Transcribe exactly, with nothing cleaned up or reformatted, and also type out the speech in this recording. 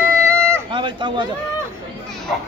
हाँ भाई ताऊ आ जाओ।